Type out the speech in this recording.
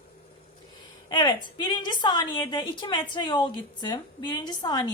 Evet, birinci saniyede 2 metre yol gittim. Birinci saniye.